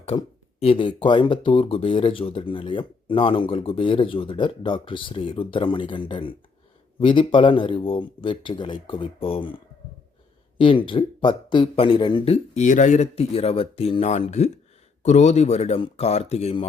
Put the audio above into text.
வணக்கம். இது கோயம்புத்தூர் குபேர ஜோதிட நிலையம். நான் உங்கள் குபேர ஜோதிடர் டாக்டர் ஸ்ரீ ருத்ரமணிகண்டன். விதிப்பலன் அறிவோம், வெற்றிகளை குவிப்போம். இன்று 10/12/2024 குரோதி வருடம் கார்த்திகை.